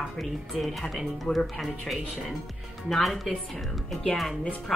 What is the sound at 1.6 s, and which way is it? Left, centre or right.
A woman's voice, centre.